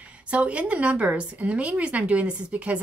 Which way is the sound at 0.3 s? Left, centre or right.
Right.